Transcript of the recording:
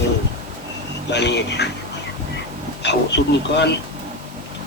อ มานี่ เอาชุดนี้ก่อน